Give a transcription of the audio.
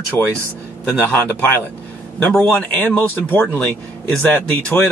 Choice than the Honda Pilot. Number one, and most importantly, is that the Toyota